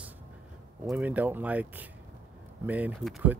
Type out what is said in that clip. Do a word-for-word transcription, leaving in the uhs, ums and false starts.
Women don't like men who put